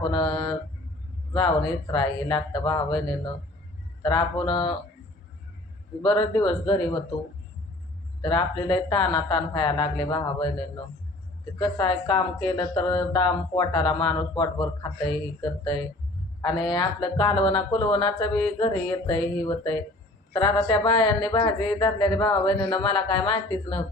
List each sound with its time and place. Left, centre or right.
0.0 s speech: left
4.0 s speech: left
6.0 s speech: left
8.2 s speech: left
11.6 s speech: left